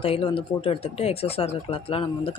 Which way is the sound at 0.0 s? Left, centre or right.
Centre.